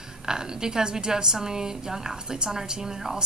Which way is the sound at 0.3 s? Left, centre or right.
Right.